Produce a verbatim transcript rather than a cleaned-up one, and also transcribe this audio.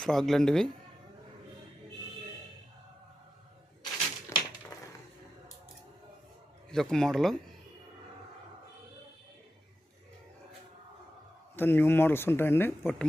ఫ్రాగ్లు అండి ఇవి. ఇదొక model. New models ఉంటాయండి పట్టు.